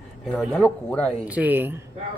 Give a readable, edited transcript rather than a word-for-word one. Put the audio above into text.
Pero ya locura. Y... Sí.